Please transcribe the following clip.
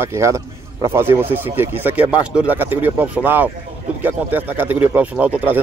Vaquejada para fazer vocês sentir aqui. Isso aqui é bastidor da categoria profissional. Tudo que acontece na categoria profissional, eu tô trazendo.